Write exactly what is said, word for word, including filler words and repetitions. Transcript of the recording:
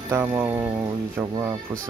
Kita mau uji coba push.